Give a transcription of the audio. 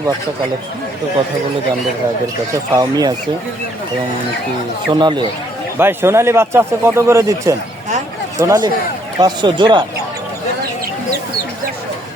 বাচ্চা কালেকশন, তো কথা বলে জানবো ভাইদের কাছে। ফার্মি আছে এবং কি সোনালিও। ভাই, সোনালি বাচ্চা আছে, কত করে দিচ্ছেন? সোনালি 500 জোড়া।